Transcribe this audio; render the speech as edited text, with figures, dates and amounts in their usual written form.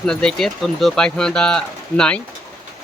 আপনাদেরকে তো পায়খানাটা নাই।